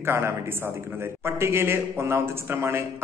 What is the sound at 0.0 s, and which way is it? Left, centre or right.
A man's voice, right.